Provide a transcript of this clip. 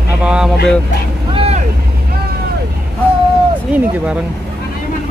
Apa mobil? Sini ki bareng.